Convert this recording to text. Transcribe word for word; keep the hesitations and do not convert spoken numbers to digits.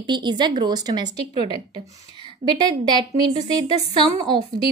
Is a gross domestic product. Beta, that mean to say the sum of the.